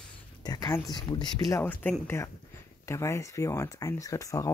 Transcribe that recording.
Der kann sich gute Spiele ausdenken, der weiß, wie er uns einen Schritt voraus.